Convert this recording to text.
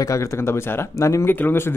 ಬೇಕಾಗಿರ್ತಕ್ಕಂಥ ವಿಚಾರ. ನಾನು ನಿಮಗೆ ಕೆಲವೊಂದಷ್ಟು.